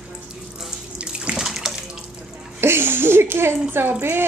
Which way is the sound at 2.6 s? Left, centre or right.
Right.